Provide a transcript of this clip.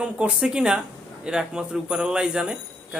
করছে কিনা এটা একমাত্র উপর আল্লাহই জানে।